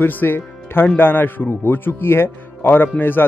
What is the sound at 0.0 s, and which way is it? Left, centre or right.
Speech, left.